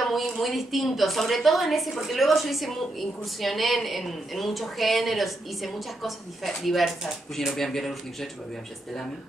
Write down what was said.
Muy, muy distinto, sobre todo en ese, porque luego yo incursioné en muchos géneros, hice muchas cosas diversas. Później robiłem wiele różnych rzeczy, bawiłem się stylami.